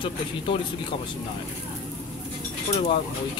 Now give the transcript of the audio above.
ちょっと火通りすぎかもしんない。これはもういけ。